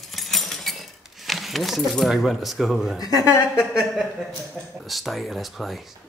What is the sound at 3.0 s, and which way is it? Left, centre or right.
Speech, left.